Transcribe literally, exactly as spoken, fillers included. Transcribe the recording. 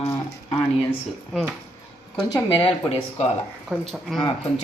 Onions, కొంచెం మిరియాల పొడి వేసుకోవాలా. కొంచెం. కొంచెం.